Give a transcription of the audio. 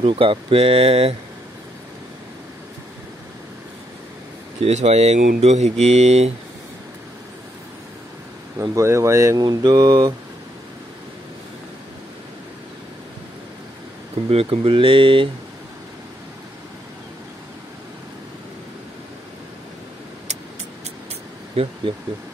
Kabeh. Iki wis wayahe ngunduh iki. Lomboke wayahe ngunduh. Gembel-gembele. Yo yo yo.